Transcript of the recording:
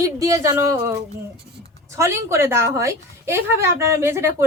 ইট দিয়ে যেন সলিং করে দেওয়া হয়। এইভাবে আপনারা মেঝেটা করে।